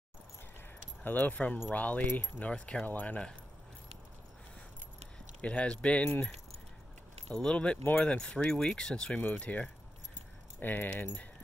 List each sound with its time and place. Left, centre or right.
1.0 s speech: left
5.4 s speech: centre
7.2 s speech: centre
10.6 s speech: left